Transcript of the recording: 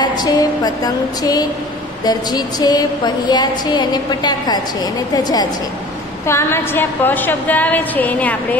છે, પતંગ છે, દરજી છે, પહિયા છે અને પટાખા છે અને ધજા છે. તો આમાં જ્યાં પ શબ્દ આવે છે એને આપણે